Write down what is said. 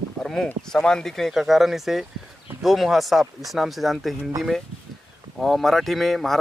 और मुंह समान दिखने का कारण इसे दो मुहा सांप इस नाम से जानते हैं हिंदी में और मराठी में।